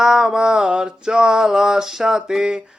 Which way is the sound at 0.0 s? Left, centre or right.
Centre.